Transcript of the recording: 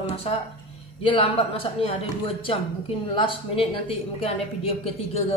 Masak dia lambat masak ni, ada 2 jam. Mungkin last minute nanti mungkin ada video ketiga.